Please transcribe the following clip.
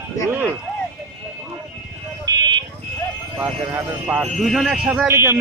পাটের হাটের পাট। দুজন একসাথে আলে কেমন?